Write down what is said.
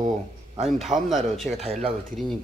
아니면 다음 날에 제가 다 연락을 드리니까.